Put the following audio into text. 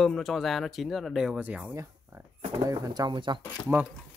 Nó cho ra nó chín rất là đều và dẻo nhá. Đấy, còn đây là phần trong bên trong mâm.